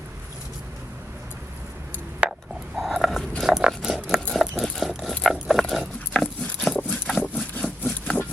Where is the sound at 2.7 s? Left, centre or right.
Centre.